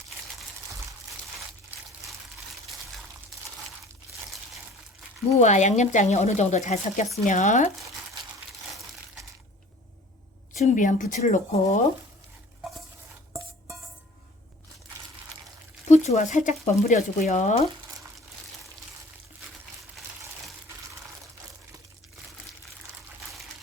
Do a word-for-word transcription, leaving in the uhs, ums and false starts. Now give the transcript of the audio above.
무와 양념장이 어느 정도 잘 섞였으면 준비한 부추를 넣고 부추와 살짝 버무려 주고요.